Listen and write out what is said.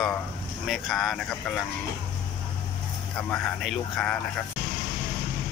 แม่ค้านะครับกำลัง ทำอาหารให้ลูกค้านะครับ